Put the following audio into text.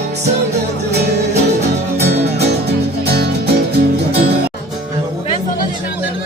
Ben sana dedim.